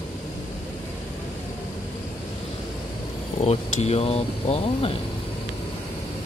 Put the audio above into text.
Odi apa?